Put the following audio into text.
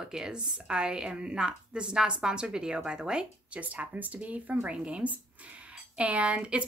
Book is. This is not a sponsored video, by the way, just happens to be from Braingames. And it's